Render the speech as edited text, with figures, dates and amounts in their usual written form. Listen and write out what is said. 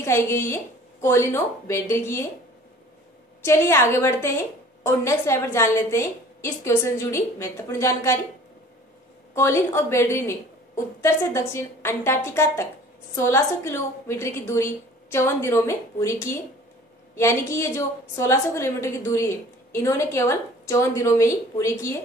दिखाई गई है कॉलिन ओ बेड्री की है। चलिए आगे बढ़ते हैं और नेक्स्ट स्लाइड पर जान लेते हैं इस क्वेश्चन से जुड़ी महत्वपूर्ण जानकारी। कॉलिन और बेड्री ने उत्तर से दक्षिण अंटार्कटिका तक 1600 किलोमीटर की दूरी 54 दिनों में पूरी की है। यानी कि ये जो 1600 किलोमीटर की दूरी है इन्होंने केवल 54 दिनों में ही पूरी की है।